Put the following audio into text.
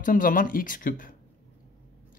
Yaptığım zaman x küp.